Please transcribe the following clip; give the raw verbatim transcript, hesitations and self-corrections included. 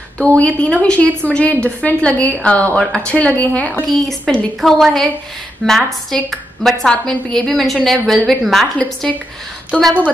तो ये तीनों ही शेड्स मुझे डिफरेंट लगे और अच्छे लगे हैं कि इस पर लिखा हुआ है mat stick, but साथ में इन पे ये भी मेंशन है velvet matte lipstick. तो मैं आपको।